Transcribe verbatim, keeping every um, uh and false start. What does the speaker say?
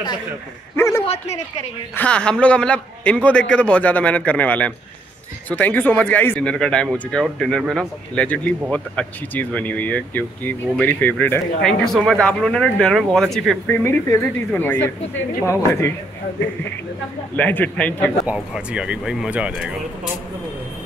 नहीं मतलब बहुत मेहनत करेंगे। हाँ हम लोग मतलब इनको देख के तो बहुत ज़्यादा मेहनत करने वाले हैं। So thank you so much guys. Dinner का टाइम हो चुका है और डिनर में ना लेजिटली बहुत अच्छी चीज़ बनी हुई है क्योंकि वो मेरी फेवरेट है। Thank you so much, आप लोगों ने ना डिनर में बहुत अच्छी फेव, मेरी फेवरेट चीज़ बनवाई है पाव भाजी। Legit thank you. Pav bhaji आ गई भाई, मज़ा आ जाएगा।